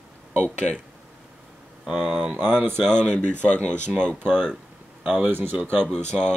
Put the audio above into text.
Okay. Honestly, I don't even be fucking with Smokepurpp. I listened to a couple of songs.